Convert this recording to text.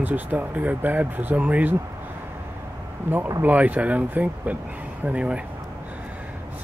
Have started to go bad for some reason. Not blight, I don't think, but anyway.